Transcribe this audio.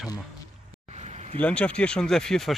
Hammer. Die Landschaft hier ist schon sehr vielversprechend.